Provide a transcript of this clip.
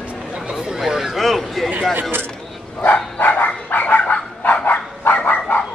Boom. Yeah, you got it.